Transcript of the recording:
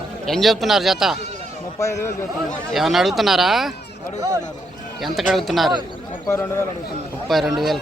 ఏం చెప్తున్నారు జత? 35,000 చెప్తున్నారు. ఏమన్నా అడుగుతున్నారా? అడుగుతున్నారు. ఎంతకు అడుగుతున్నారు? 32,000 అడుగుతున్నారు. 32,000.